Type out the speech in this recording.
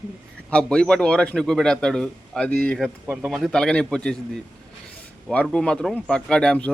ఆ బోయపాటి ఓవరాక్షన్ ఎక్కువ పెట్టేస్తాడు, అది ఇక కొంతమంది తలగా నొప్పి వచ్చేసింది. వార్ 2 మాత్రం పక్కా డ్యాన్స్.